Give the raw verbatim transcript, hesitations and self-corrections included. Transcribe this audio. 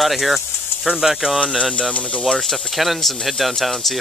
Out of here, turn it back on, and I'm gonna go water stuff at Kennan's and head downtown and see